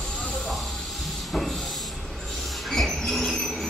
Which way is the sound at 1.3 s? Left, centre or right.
Centre.